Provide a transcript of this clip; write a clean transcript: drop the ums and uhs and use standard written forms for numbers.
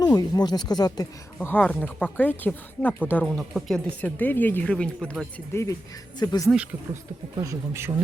Ну, і, можна сказати, гарних пакетів на подарунок по 59 гривень, по 29. Це без знижки, просто покажу вам, що.